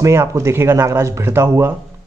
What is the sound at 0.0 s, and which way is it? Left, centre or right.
Speech, right.